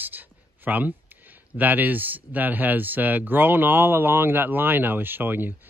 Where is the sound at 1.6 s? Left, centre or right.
Right.